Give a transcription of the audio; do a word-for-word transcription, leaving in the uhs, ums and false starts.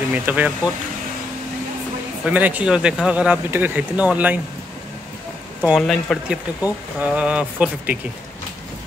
मेतव airport. और मैंने एक चीज़ और देखा, अगर आप भी टिकट खरीदते ना ऑनलाइन, तो ऑनलाइन पड़ती है अपने को फोर फिफ्टी की।